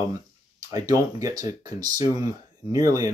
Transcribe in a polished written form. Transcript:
I don't get to consume nearly